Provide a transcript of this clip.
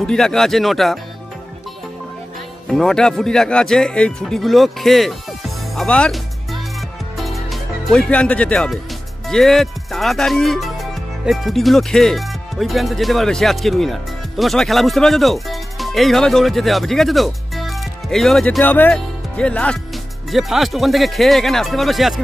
ফুটি রাখা আছে 9টা, 9টা ফুটি রাখা আছে। এই ফুটিগুলো খেয়ে আবার ওই প্রান্তে যেতে হবে। যে তাড়াতাড়ি এই ফুটিগুলো খেয়ে ওই প্রান্তে যেতে পারবে সে আজকের উইনার। তোমরা সবাই খেলা বুঝতে পারছো তো? এইভাবে দৌড়ে যেতে হবে, ঠিক আছে তো? এইভাবে যেতে হবে। যে লাস্ট, যে ফার্স্ট ওখান থেকে খেয়ে এখানে আসতে পারবে সে আজকে।